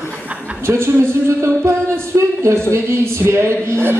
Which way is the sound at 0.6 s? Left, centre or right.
Right.